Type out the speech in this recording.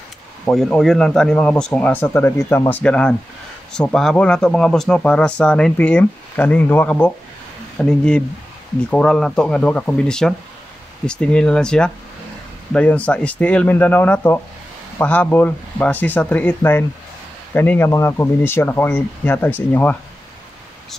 Oyon-oyon lang ta ani mga boss kung asa ta dapita mas ganahan. So pahabol nato mga boss no para sa 9 PM kaning duha ka buok, kaning gikoral nato nga duha ka kombinasyon. Testingin na lang siya. Dayon sa STL Mindanao nato pahabol base sa 389 kani nga mga kombinasyon ako ang ihatag sa inyo ha.